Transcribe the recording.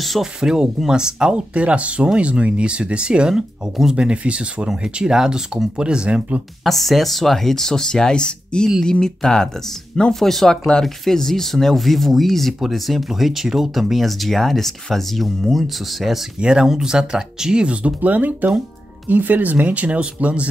Sofreu algumas alterações no início desse ano. Alguns benefícios foram retirados, como por exemplo, acesso a redes sociais ilimitadas. Não foi só a Claro que fez isso, né? O Vivo Easy, por exemplo, retirou também as diárias que faziam muito sucesso e era um dos atrativos do plano. Então, infelizmente, né, os planos